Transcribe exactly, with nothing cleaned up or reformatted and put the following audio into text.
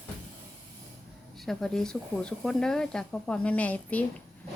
สวัสดีสุผู้สุคนเด้อจากพ่อพ่อแม่แม่ FC.